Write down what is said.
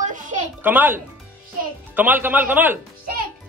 कमाल कमाल कमाल कमाल।